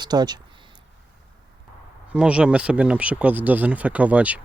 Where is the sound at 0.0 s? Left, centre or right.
Centre.